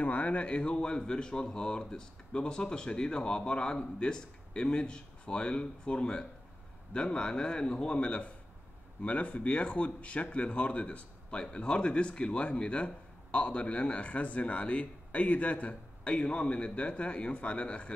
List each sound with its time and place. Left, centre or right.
0.0 s speech: left